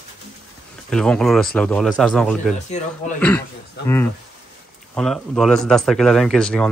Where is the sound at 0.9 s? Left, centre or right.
Centre.